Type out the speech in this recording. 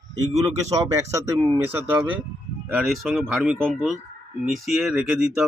এইগুলোকে সব একসাথে মেশাতে হবে, আর এর সঙ্গে ভার্মি কম্পোস্ট মিশিয়ে রেখে দিতে হবে।